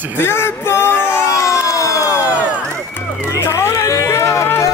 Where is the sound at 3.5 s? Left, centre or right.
Left.